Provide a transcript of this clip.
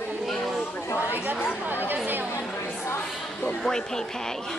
Good boy, Pepe.